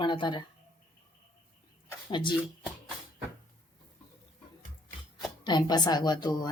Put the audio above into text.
ಮಾಡತ್ತಾರ ಅಜ್ಜಿ. Time pass ಆಗ್ವತ್ತು.